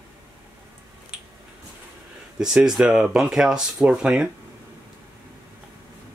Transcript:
This is the bunkhouse floor plan.